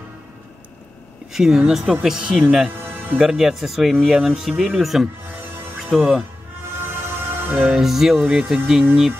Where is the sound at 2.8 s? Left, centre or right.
Right.